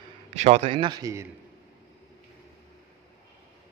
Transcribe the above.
شاطئ النخيل.